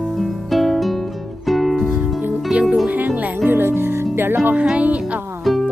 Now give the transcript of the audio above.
ยังดูแห้งแล้งอยู่เลย เดี๋ยวรอให้